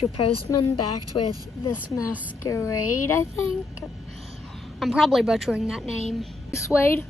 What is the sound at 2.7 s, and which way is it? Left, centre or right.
Speech, left.